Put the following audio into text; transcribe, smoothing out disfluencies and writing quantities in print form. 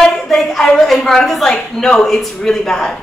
And Veronica's like, no, it's really bad.